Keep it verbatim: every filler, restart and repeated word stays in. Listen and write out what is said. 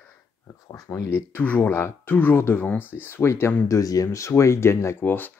Euh, franchement, il est toujours là, toujours devant. C'est soit il termine deuxième, soit il gagne la course.